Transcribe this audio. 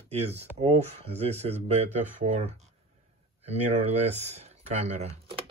Is off. This is better for a mirrorless camera.